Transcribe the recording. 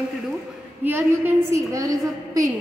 To do. Here you can see there is a pin.